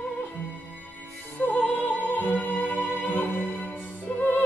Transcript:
Sola, sola.